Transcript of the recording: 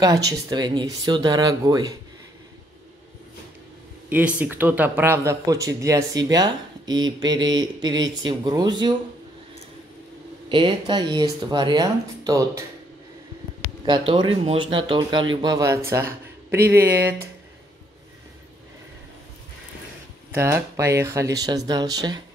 Качественный, все дорогой. Если кто-то правда хочет для себя и перейти в Грузию, это есть вариант тот, который можно только любоваться. Привет! Так, поехали сейчас дальше.